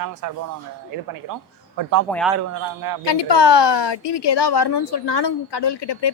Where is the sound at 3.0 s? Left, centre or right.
Left.